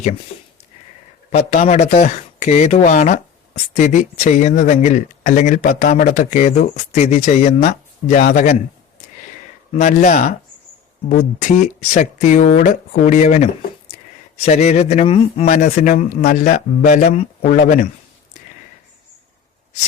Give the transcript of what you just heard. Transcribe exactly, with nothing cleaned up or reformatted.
പത്താമിടത്ത് കേതുവാണ് സ്ഥിതി ചെയ്യുന്നതെങ്കിൽ, അല്ലെങ്കിൽ പത്താമിടത്ത് കേതു സ്ഥിതി ചെയ്യുന്ന ജാതകൻ നല്ല ബുദ്ധിശക്തിയോട് കൂടിയവനും ശരീരത്തിനും മനസ്സിനും നല്ല ബലം ഉള്ളവനും.